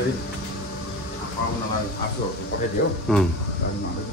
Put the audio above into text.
पाहुनालाई आफूहरूको पठाइदियो।